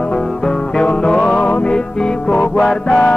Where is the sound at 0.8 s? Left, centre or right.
Left.